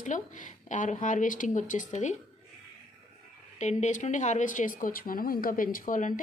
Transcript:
Harvesting వచ్చేస్తుంది. 10 days నుండి harvest చేసుకోవచ్చు మనము. ఇంకా పెంచుకోవాలంటే.